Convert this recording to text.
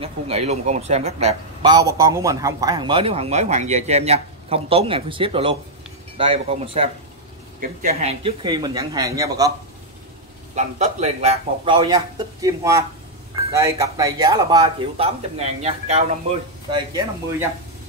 Nhắc Phú Nghị luôn bà con mình xem rất đẹp. Bao bà con của mình không phải hàng mới, nếu hàng mới hoàn về cho em nha, không tốn ngàn phí ship rồi luôn. Đây bà con mình xem, kiểm tra hàng trước khi mình nhận hàng nha bà con. Lành tích liền lạc một đôi nha, tích chim hoa. Đây cặp này giá là 3.800.000 nha, cao 50, đây ché 50 nha.